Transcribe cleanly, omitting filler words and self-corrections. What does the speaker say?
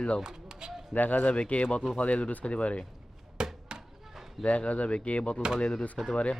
দাও, দেখা যাবে কে বোতল ফালিয়ে লুডুস খেতে পারে। দেখা যাবে কে বোতল ফালিয়ে লুডুস খেতে পারে।